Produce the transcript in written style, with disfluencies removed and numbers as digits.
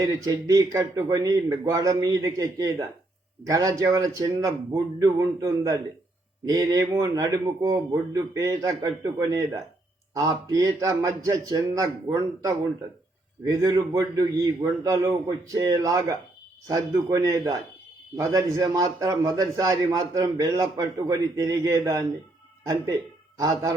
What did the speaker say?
నేను చెడ్డీ కట్టుకొని గోడ మీదకి ఎక్కేదాన్ని. గడ చివర చిన్న బొడ్డు ఉంటుందండి. నేనేమో నడుముకో బొడ్డు పీట కట్టుకునేదాన్ని. ఆ పీట మధ్య చిన్న గుంట ఉంటుంది. వెదురు బొడ్డు ఈ గుంటలోకి వచ్చేలాగా సర్దుకునేదాన్ని. మొదటిసారి మాత్రం బిళ్ళ పట్టుకొని తిరిగేదాన్ని, అంతే. ఆ తర్వాత.